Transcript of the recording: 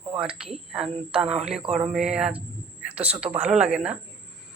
আর কি। আর তা না হলে গরমে আর এত শত ভালো লাগে না।